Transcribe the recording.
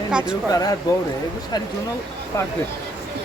কাজ করা। আর বড় এগুলো শাড়ির জন্য পারফেক্ট।